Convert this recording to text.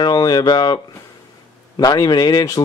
Only about not even 8-inch